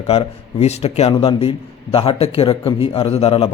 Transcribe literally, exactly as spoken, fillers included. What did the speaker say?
सरकार वीस टक्के अनुदान देईल. दहा टक्के रक्कम ही अर्जदाराला.